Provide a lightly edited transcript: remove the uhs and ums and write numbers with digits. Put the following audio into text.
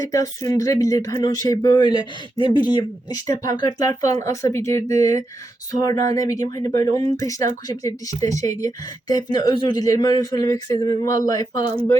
Daha süründürebilirdi. Hani o şey böyle ne bileyim işte pankartlar falan asabilirdi. Sonra ne bileyim hani böyle onun peşinden koşabilirdi işte şey diye. Defne özür dilerim, öyle söylemek istedim vallahi falan böyle.